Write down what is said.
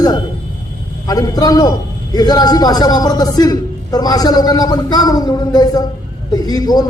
जाते. आणि मित्रांनो, हे जर अशी भाषा वापरत असतील तर मग अशा लोकांना आपण का म्हणून निवडून द्यायचं? तर ही दोन.